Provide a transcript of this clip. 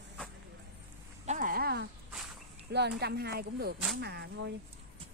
Đáng lẽ lên 120 cũng được nữa mà thôi.